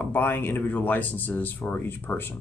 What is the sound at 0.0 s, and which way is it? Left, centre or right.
Speech, left.